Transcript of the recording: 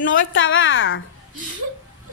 No estaba.